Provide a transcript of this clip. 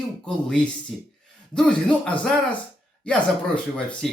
В колисці. Друзі, ну а зараз я запрошую вас всіх.